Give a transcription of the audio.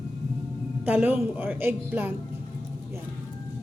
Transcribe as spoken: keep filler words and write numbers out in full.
Talong or eggplant. Yan.